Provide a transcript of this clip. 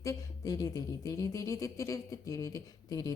띠 띠리 띠리 띠리 띠리 띠리 띠리 띠리.